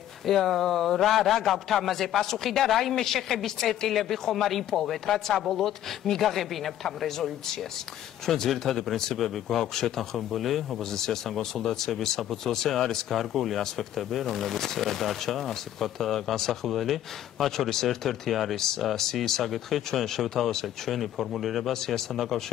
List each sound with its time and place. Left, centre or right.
0.3 s speech: centre
6.2 s speech: centre
7.1 s speech: centre
10.8 s speech: centre
21.7 s speech: centre